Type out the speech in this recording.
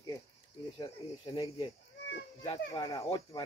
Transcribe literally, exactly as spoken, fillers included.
Ili se, ili se negdje zatvara, otvara.